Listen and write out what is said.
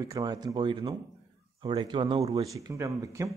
വിക്രമാദിത്യൻ പോയിരുന്നു. അവിടേക്ക് വന്ന ഉർവശിക്കും രംഭയ്ക്കും.